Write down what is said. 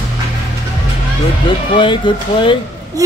Good, good play, good play.